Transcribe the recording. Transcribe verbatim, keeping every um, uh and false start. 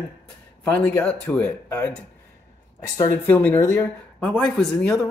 Finally got to it. I, I started filming earlier. My wife was in the other